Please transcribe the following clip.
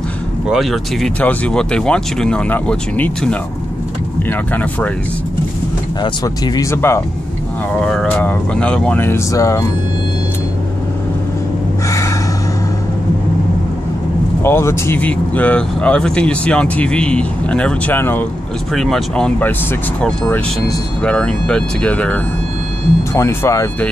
Well, your TV tells you what they want you to know, not what you need to know. You know, kind of phrase. That's what TV's about. Or another one is all the TV, everything you see on TV and every channel is pretty much owned by 6 corporations that are in bed together 25 days.